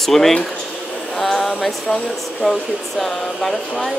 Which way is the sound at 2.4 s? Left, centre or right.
Centre.